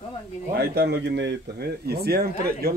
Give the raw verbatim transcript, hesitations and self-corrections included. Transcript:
Ahí están los guineitos, mire. Y siempre yo